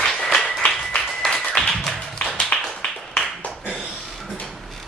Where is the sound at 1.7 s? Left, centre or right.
Centre.